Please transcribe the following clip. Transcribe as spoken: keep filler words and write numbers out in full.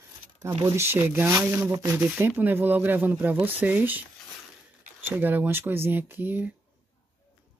Acabou de chegar e eu não vou perder tempo, né? Vou logo gravando pra vocês. Chegaram algumas coisinhas aqui.